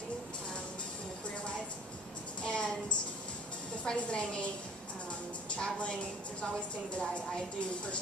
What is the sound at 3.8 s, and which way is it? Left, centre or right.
Speech, left.